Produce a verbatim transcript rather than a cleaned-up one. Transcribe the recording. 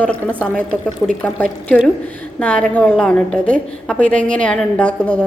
തുറക്കുന്ന സമയത്തൊക്കെ കുടിക്കാൻ പറ്റിയൊരു നാരങ്ങ വെള്ളമാണ് കേട്ടോ ഇത്. അപ്പോൾ ഇതെങ്ങനെയാണ് ഉണ്ടാക്കുന്നത്?